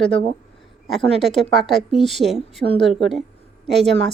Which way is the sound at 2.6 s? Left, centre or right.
Left.